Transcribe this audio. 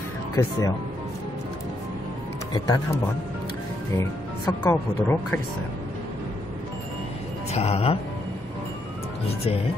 글쎄요. 일단 한번 섞어 보도록 하겠어요. 자, 이제.